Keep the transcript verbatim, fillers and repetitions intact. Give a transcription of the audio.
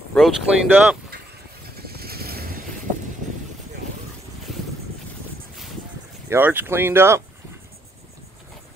Road's cleaned up. Yard's cleaned up.